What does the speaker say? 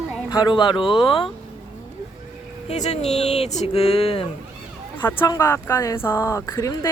바로바로 희준이 지금 과천과학관에서 그림대.